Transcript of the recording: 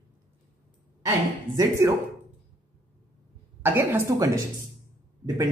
And Z0 again has two conditions depending.